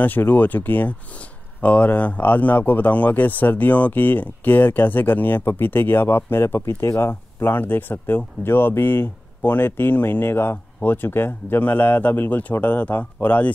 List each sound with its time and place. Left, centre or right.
0.0 s speech: left